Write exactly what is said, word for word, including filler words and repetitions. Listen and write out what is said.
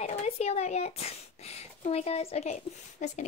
I don't want to seal that yet. Oh my gosh, okay. That's gonna